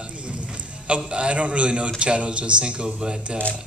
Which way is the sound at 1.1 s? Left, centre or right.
Right.